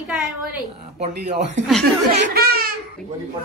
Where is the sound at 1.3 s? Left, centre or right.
Right.